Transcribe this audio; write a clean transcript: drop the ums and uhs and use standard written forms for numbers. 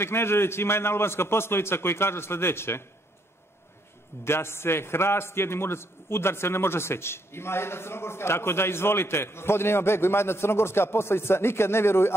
Knežević, ima jedna albanska poslovica koja kaže sledeće: da se hrast jednim udarcem ne može seći. Ima jedna crnogorska. Tako da izvolite. Gospodine Ivan Begu, ima jedna crnogorska poslovica: nikad ne vjeruj.